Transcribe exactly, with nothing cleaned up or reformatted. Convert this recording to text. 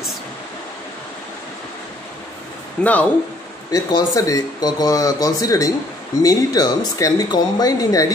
Now we are considering, considering many terms can be combined in addition.